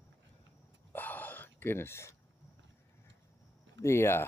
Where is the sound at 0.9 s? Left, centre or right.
Left.